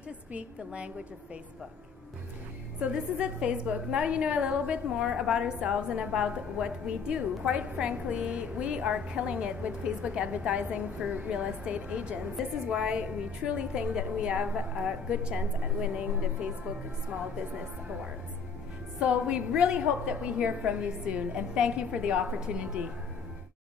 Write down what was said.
To speak the language of Facebook. So this is it, Facebook. Now you know a little bit more about ourselves and about what we do. Quite frankly, we are killing it with Facebook advertising for real estate agents. This is why we truly think that we have a good chance at winning the Facebook Small Business Awards. So we really hope that we hear from you soon, and thank you for the opportunity.